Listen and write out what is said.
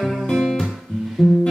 (no speech)